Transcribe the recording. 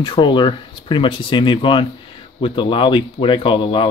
Controller is pretty much the same. They've gone with the what I call the